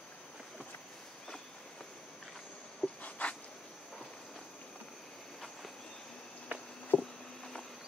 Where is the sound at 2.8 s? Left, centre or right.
Left.